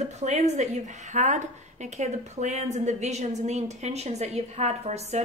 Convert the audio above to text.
The plans that you've had, okay, the plans and the visions and the intentions that you've had for a certain